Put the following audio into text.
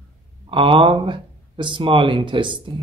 of small intestine.